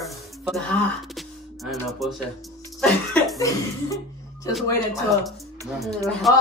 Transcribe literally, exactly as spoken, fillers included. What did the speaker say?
Fuck. Ah. I don't know, pussy. Just wait until. Oh.